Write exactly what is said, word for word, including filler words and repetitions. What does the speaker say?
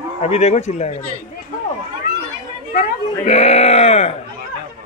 अभी देखो चिल्लाएगा।